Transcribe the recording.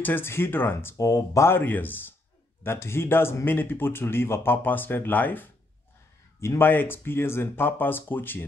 Greatest hindrance or barriers that hinders many people to live a purpose-led life, in my experience in purpose coaching.